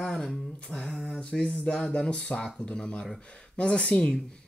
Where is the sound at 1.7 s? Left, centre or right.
Left.